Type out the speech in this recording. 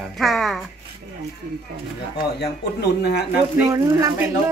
ค่ะ แล้วก็ยังอุดหนุนนะฮะ อุดหนุนน้ำพริก แม่นก